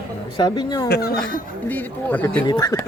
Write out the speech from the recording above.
Sabi niyo, Hindi po, hindi po. Napipilitan.